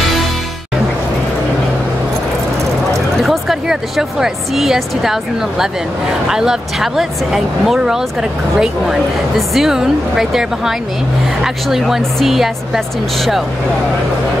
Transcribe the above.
Nicole Scott here at the show floor at CES 2011. I love tablets, and Motorola's got a great one. The Xoom, right there behind me, actually won CES Best in Show.